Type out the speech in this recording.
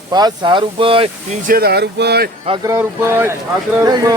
5, 6 रुपये, 310 रुपये, 11 रुपये, 11 रुपये.